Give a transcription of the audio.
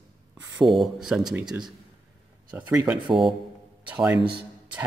4 centimeters. So 3.4 times 10.